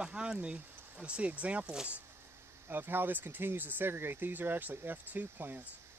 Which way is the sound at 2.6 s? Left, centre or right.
Right.